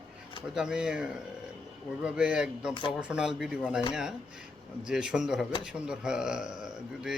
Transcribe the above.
হয়তো আমি ওইভাবে একদম প্রফেশনাল ভিডিও বানাই না যে সুন্দর হবে, সুন্দর যদি।